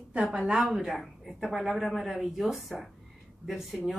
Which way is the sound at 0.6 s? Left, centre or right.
Centre.